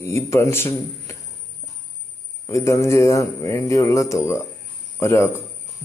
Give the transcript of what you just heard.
ഈ പെൻഷൻ വിതരണം ചെയ്യാൻ വേണ്ടിയുള്ള തുക ഒരാൾക്ക്.